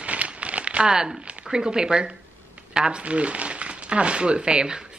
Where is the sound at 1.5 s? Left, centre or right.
Centre.